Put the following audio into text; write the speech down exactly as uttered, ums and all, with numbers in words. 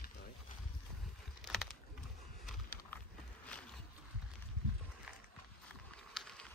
Sorry.